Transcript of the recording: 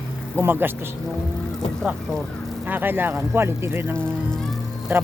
Gumagastos ng contractor, kailangan quality rin ng trabaho.